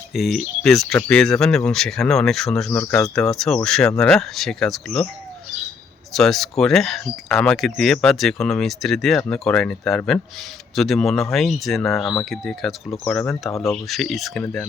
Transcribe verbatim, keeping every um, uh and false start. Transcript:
এই পেজটা পেয়ে যাবেন এবং সেখানে অনেক সুন্দর সুন্দর কাজ দেওয়া আছে। অবশ্যই আপনারা সেই কাজগুলো চয়েস করে আমাকে দিয়ে বা যে কোনো মিস্ত্রি দিয়ে আপনি করাই নিতে পারবেন। যদি মনে হয় যে না, আমাকে দিয়ে কাজগুলো করাবেন, তাহলে অবশ্যই স্ক্রিনে দেওয়া।